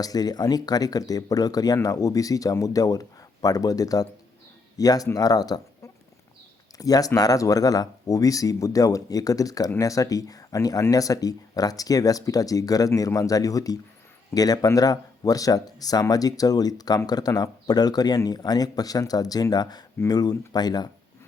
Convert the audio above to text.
असलेले अनेक कार्यकर्ते पडळकर यांना ओबीसीच्या मुद्द्यावर पाठबळ देतात. याच नाराज वर्गाला ओबीसी मुद्द्यावर एकत्रित करण्यासाठी आणि आणण्यासाठी राजकीय व्यासपीठाची गरज निर्माण झाली होती. गेल्या 15 वर्षात सामाजिक चळवळीत काम करताना पडळकर यांनी अनेक पक्षांचा झेंडा मिळवून पाहिला.